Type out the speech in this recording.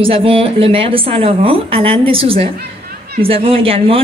Nous avons le maire de Saint-Laurent, Alan DeSousa. Nous avons également